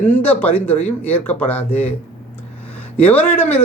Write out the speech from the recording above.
எந்த பரிந்துரையும் ஏற்கப்படாது. எவரிடம்